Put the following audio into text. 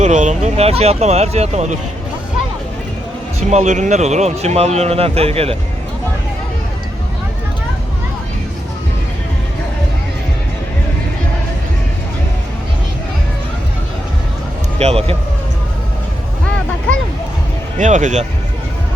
Dur oğlum dur. Her şeyi atlama, her şeyi atlama dur. Çin malı ürünler olur oğlum. Çin malı ürünler tehlikeli. Gel bakayım. Ha bakalım. Niye bakacaksın?